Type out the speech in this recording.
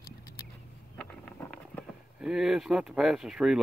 It's not the fastest reload.